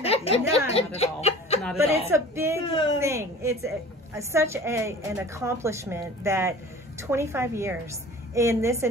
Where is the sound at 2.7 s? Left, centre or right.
Centre.